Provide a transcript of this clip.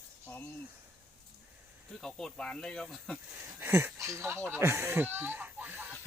หอม คือข้าวโพดหวานเลยครับ คือข้าวโพดหวานเลย